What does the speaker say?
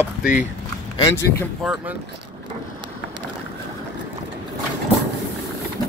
The engine compartment.